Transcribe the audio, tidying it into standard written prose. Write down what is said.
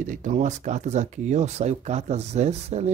Então as cartas aqui, ó, saiu cartas excelentes.